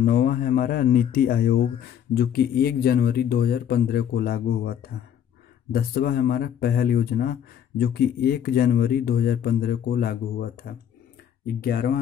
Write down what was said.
नौवां है हमारा नीति आयोग, जो कि 1 जनवरी 2015 को लागू हुआ था। 10वां है हमारा पहल योजना, जो कि 1 जनवरी 2015 को लागू हुआ था। 11वां।